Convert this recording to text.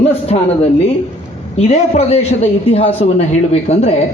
ಸ್ಥಾನದಲ್ಲಿ ಇದೇ ಪ್ರದೇಶದ ಇತಿಹಾಸವನ್ನು ಹೇಳಬೇಕಂದ್ರೆ.